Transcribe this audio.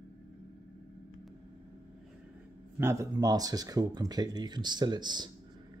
Now that the mask has cooled completely, you can still it's